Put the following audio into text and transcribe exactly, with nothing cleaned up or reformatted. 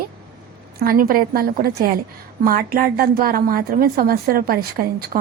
అన్ని ప్రయత్నాలు కూడా చేయాలి. మాట్లాడడం ద్వారా మాత్రమే సమస్యలు పరిష్కరించుకో.